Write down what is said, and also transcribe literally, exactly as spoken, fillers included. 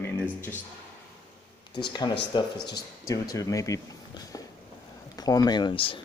I mean, it's just this kind of stuff is just due to maybe poor maintenance.